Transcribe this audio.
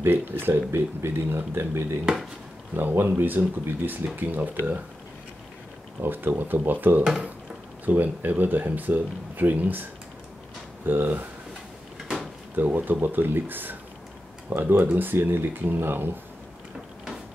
Bed, it's like bedding, damp bedding. Now one reason could be this leaking of the water bottle. So whenever the hamster drinks, the water bottle leaks. Although I don't see any leaking now.